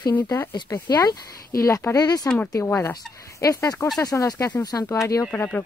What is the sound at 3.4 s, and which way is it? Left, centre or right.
Speech, left.